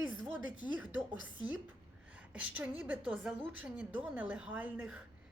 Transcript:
Зводить їх до осіб, що нібито залучені до нелегальних.